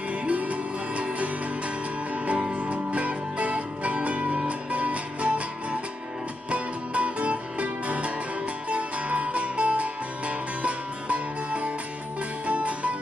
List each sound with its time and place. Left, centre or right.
0.1 s music: right
2.5 s music: right